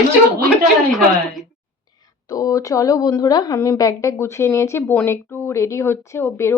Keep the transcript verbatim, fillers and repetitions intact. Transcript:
ওইটাই হয়। তো চলো বন্ধুরা, আমি ব্যাগটা গুছিয়ে নিয়েছি, বোন একটু রেডি হচ্ছে, ও বেরো।